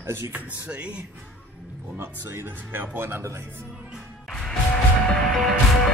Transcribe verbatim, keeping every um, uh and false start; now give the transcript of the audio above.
As you can see, or not see, there's a PowerPoint underneath.